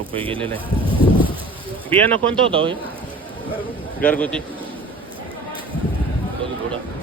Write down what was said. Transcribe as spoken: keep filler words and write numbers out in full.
रुपये गेलेलं आहे. बियाणं कोणतं होतं हो हे? घरगुती. बघू पुढं.